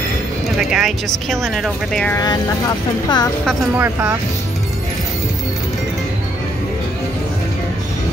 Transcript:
We have a guy just killing it over there on the Huff and Puff, Puff and More Puff.